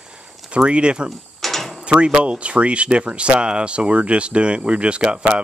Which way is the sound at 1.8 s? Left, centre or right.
Right.